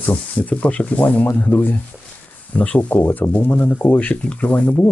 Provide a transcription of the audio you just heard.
І це перше клювання у мене, друзі, на шовковиця, бо в мене ніколи ще клювань не було.